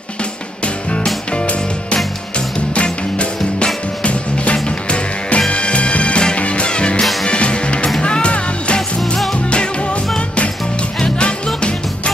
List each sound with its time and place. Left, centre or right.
1.3 s music: left